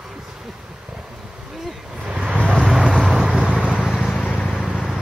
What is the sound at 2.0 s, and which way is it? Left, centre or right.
Vehicle, right.